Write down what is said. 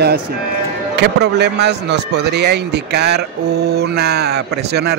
Hace. ¿Qué problemas nos podría indicar una presión